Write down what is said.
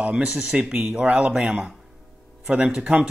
Mississippi, or Alabama for them to come to.